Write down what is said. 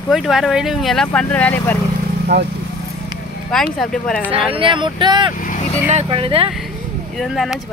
போயிட்டு வர வழியில இவங்க எல்லாம் பண்ற வேலையை பாருங்க. வாங்கி சாப்பிட்டே போறாங்க. சரண்யா மட்டும் இது என்ன பண்ணுது? இது வந்து அண்ணாச்சி.